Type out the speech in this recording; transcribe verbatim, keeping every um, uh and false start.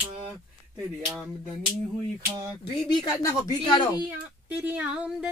खाक, तेरी आमदनी हुई खाक। ભી બી કાઢ નાખો, ભી કાઢો. तेरी आ- तेरी आमदनी।